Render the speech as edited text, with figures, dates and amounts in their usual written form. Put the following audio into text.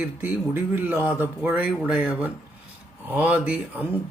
கீர்த்தி முடிவில்லாத புகழை உடையவன். ஆதி அந்த.